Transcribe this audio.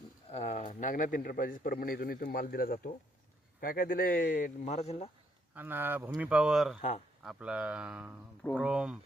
Nagnath enterprises Parbhani इथून माल दिला जातो. काय काय दिले महाराजांना? आणि भूमी पॉवर, आपला प्रोम.